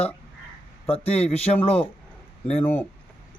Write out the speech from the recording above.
ప్రతి విషయంలో నేను.